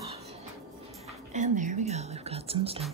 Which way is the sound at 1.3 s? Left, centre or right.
Right.